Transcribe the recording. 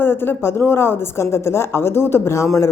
11வது ஸ்கந்தத்தில் அவதூத பிராமணர்.